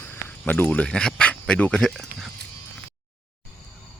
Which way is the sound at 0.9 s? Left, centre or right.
Centre.